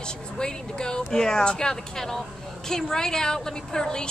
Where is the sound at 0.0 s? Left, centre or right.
Centre.